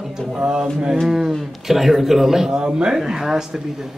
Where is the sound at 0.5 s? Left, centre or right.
Right.